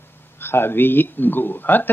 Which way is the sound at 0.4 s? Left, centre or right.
Left.